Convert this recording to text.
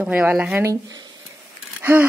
होने वाला है नहीं। हाँ।